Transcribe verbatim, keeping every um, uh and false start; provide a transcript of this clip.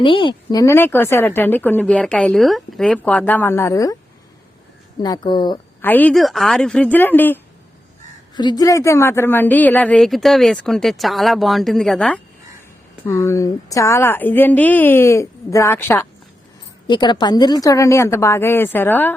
అని నిన్ననే కోసారటండి కొన్ని బీరకాయలు, రేపు కోద్దామన్నారు. నాకు ఐదు ఆరు ఫ్రిడ్జ్లండి. ఫ్రిడ్జ్లు అయితే మాత్రం అండి ఇలా రేకుతో వేసుకుంటే చాలా బాగుంటుంది కదా. మ్మ్, చాలా ఇదండి ద్రాక్ష. ఇక్కడ పందిర్లు చూడండి ఎంత బాగా వేశారో.